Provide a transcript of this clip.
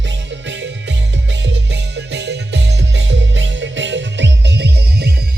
(no speech)